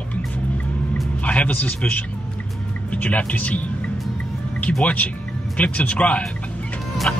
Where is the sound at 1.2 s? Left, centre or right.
Left.